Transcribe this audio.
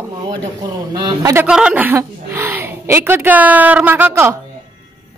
Mau ada corona. Ada corona. Ikut ke rumah Koko.